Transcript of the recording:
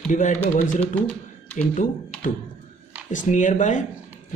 Divide by 102 into 2. It's nearby.